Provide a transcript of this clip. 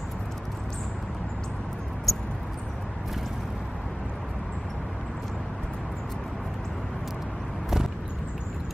(no speech)